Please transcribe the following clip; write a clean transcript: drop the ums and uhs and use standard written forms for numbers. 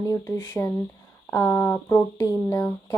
Nutrition, protein.